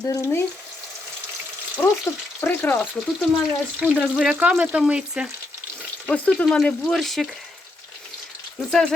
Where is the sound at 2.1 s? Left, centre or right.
Left.